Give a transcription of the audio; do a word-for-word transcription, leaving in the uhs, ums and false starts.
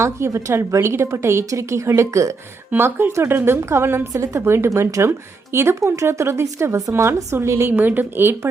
ஆகியவற்றால் வெளியிடப்பட்ட எச்சரிக்கைகளுக்கு மக்கள் தொடர்ந்தும் கவனம் செலுத்த வேண்டும் என்றும், இதுபோன்ற துரதிருஷ்டவசமான சூழ்நிலை மீண்டும் ஏற்பட.